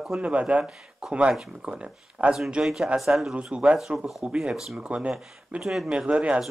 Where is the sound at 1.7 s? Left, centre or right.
Centre.